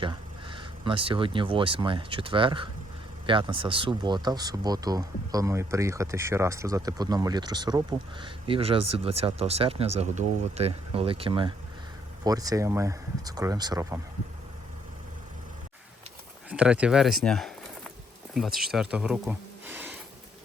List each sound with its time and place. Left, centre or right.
0.0 s speech: centre
16.5 s speech: centre